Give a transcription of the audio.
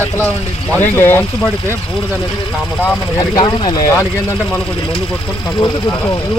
మంచు పడితే బూడిద అనేది కామన్. దానికి ఏంటంటే మనం కొంచెం మందు కొట్టుకొని కంట్రోల్.